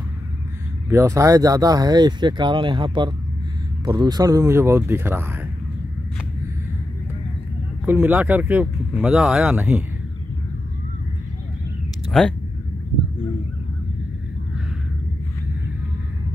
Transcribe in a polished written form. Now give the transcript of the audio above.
व्यवसाय ज़्यादा है, इसके कारण यहाँ पर प्रदूषण भी मुझे बहुत दिख रहा है। कुल मिला करके मज़ा आया नहीं है।